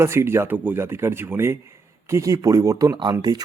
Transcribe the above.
রাশির জাতক ও জাতিকার জীবনে কি কি পরিবর্তন আনতে।